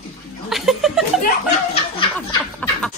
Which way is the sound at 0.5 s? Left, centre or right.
Centre.